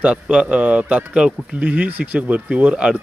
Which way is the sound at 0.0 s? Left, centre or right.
Centre.